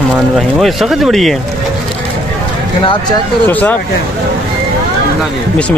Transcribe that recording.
रहीम। ओए सख्त बड़ी है। जनाब चेक करो। तो साहब। बिस्मिल्लाह।